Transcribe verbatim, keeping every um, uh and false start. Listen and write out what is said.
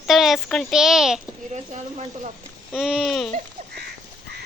వేసుకుంటే ఈరోజు మంటలు వస్తాయి. ఉమ్.